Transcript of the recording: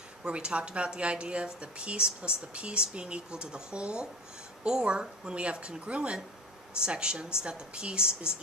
Where we talked about the idea of the piece plus the piece being equal to the whole, or when we have congruent sections that the piece is